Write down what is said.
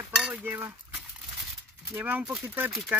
Todo lleva un poquito de picante.